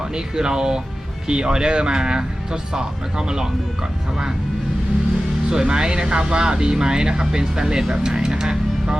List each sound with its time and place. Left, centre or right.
0.1 s speech: centre
5.5 s speech: centre